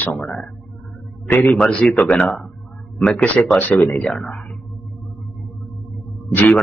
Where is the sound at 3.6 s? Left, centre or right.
Left.